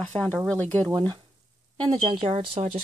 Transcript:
I found a really good one in the junkyard, so I just